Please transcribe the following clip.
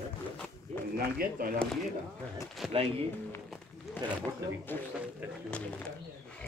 Une linguette, un linguet là. Linguet. La boîte, elle est grosse, hein. Peut-être que.